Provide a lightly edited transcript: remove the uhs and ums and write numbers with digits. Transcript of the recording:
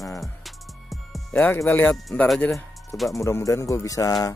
Nah, ya kita lihat ntar aja deh. Coba mudah-mudahan gue bisa.